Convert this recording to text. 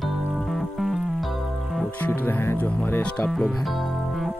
लोग छीट रहे हैं जो हमारे स्टाफ लोग हैं।